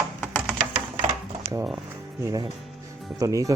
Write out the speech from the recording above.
ก็นี่นะครับ ตัวนี้ก็